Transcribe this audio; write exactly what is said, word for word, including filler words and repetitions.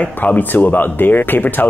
probably to about there. Paper towel.